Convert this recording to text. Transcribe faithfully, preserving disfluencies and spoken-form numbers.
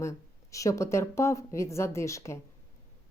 що потерпав від задишки.